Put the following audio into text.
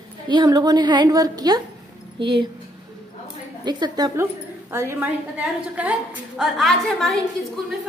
ये हम लोगों ने हैंड वर्क किया, ये देख सकते हैं आप लोग। और ये माहिन का तैयार हो चुका है। और आज है माहिन की स्कूल में।